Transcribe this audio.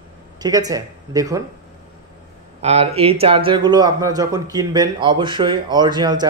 ঠিক আছে, দেখুন। আর এই চার্জারগুলো আপনারা যখন কিনবেন অবশ্যই অরিজিনাল।